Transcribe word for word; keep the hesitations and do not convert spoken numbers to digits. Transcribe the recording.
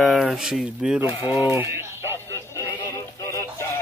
She's beautiful.